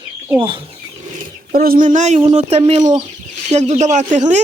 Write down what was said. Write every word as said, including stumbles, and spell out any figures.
О, розминаю, воно те мило, як додавати глину.